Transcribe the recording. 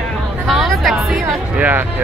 好 taxi 吗？ Yeah.